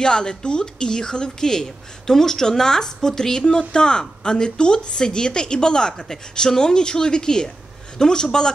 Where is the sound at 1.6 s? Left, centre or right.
Centre.